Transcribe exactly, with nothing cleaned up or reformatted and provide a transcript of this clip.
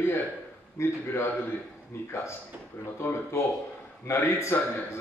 Prije, niti bi radili ni kasnije. Prema tome, to naricanje.